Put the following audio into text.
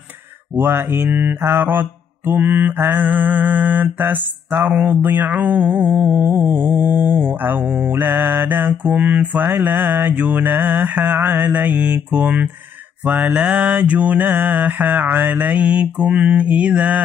وإن أردتم أن تسترضعوا أولادكم فلا جناح عليكم إذا.